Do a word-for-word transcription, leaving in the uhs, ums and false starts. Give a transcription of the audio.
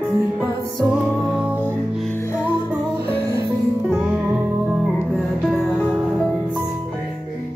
Que passou, tudo que ficou pra trás.